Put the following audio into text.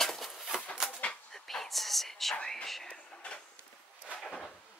The pizza situation.